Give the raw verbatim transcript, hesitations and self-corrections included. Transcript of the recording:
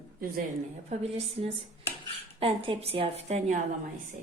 Üzerine yapabilirsiniz. Ben tepsiyi hafiften yağlamayı seviyorum.